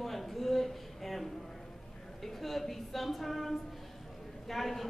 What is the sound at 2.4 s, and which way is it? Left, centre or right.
A man's voice, centre.